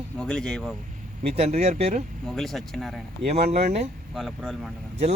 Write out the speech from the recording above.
మొగిలి జయబాబు. మీ తండ్రి గారి పేరు? మొగిలి సత్యనారాయణ. ఏ మండలం అండి? గొల్లప్రోలు మండలం. జిల్లా.